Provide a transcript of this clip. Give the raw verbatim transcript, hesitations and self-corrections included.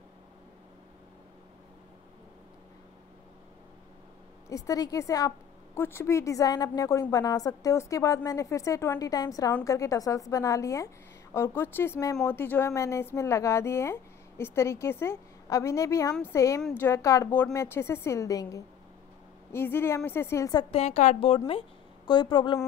इस तरीके से आप कुछ भी डिज़ाइन अपने अकॉर्डिंग बना सकते हो। उसके बाद मैंने फिर से twenty times round करके टसल्स बना लिए हैं और कुछ इसमें मोती जो है मैंने इसमें लगा दिए हैं इस तरीके से। अब इन्हें भी हम सेम जो है कार्डबोर्ड में अच्छे से सिल देंगे। इजीली हम इसे सिल सकते हैं कार्डबोर्ड में, कोई प्रॉब्लम।